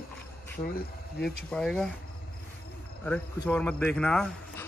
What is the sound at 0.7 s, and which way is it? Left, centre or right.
Speech, left.